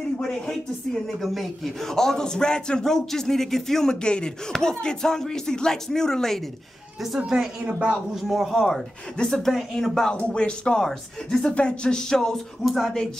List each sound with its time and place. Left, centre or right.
0.2 s a man's voice: centre
1.2 s a man's voice: centre
7.6 s speech: right
8.1 s a woman's voice: centre
10.1 s speech: left
10.8 s a man's voice: centre